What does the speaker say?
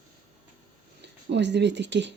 Ось дивіться, який.